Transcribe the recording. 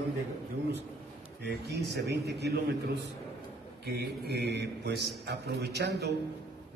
De unos 15, 20 kilómetros que pues aprovechando.